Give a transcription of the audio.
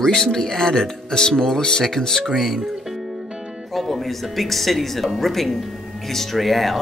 Recently added a smaller second screen. The problem is the big cities are ripping history out.